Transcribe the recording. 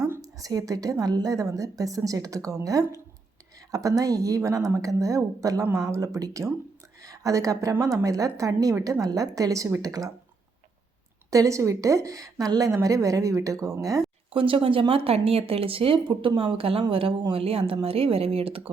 சேர்த்துட்டு நல்லா இதை வந்து பிசைஞ்சு எடுத்துக்கோங்க. அப்போ தான் ஈவனாக நமக்கு அந்த உப்பெல்லாம் மாவில் பிடிக்கும். அதுக்கப்புறமா நம்ம இதில் தண்ணி விட்டு நல்லா தெளித்து விட்டுக்கலாம். தெளித்து விட்டு நல்லா இந்த மாதிரி விரவி விட்டுக்கோங்க. கொஞ்சம் கொஞ்சமாக தண்ணியை தெளித்து புட்டு மாவுக்கெல்லாம் விரவும் இல்லையா, அந்த மாதிரி விரவி எடுத்துக்கோங்க.